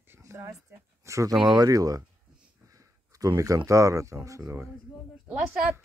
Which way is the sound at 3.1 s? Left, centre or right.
Right.